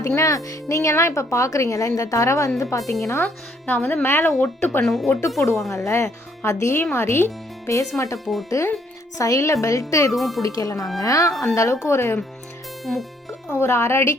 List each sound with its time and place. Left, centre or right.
0.2 s a woman's voice: left
3.7 s a woman's voice: left
4.8 s speech: centre
5.0 s a woman's voice: left
7.9 s a woman's voice: left
8.2 s speech: centre
8.4 s a woman's voice: left
10.1 s speech: centre
10.4 s a woman's voice: left
12.8 s music: centre
13.5 s a woman's voice: left